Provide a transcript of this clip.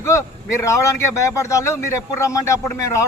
మీరు రావడానికే భయపడతారు. మీరు ఎప్పుడు రమ్మంటే అప్పుడు మేము రావడం.